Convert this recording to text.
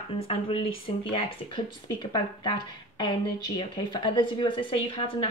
And releasing the ex. It could speak about that energy, okay? For others of you, as I say, you've had enough.